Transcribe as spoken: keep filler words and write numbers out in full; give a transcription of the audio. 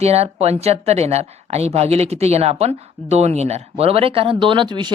येणार? पंच्याहत्तर येणार. आणि भागिले किती घेणार आपण? दोन घेणार, बरोबर आहे, कारण दोनच विषय.